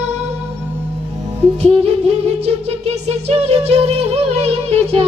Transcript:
धीरे धीरे चुपके से चोरी चोरी हुए।